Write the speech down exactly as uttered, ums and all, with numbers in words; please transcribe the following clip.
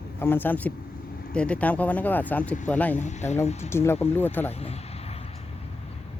ประมาณสามสิบแต่ได้ถามเขาวันนั้นก็ว่าสามสิบกว่าไร่นะครับแต่เราจริงๆเราก็ไม่รู้ว่าเท่าไหร่นะ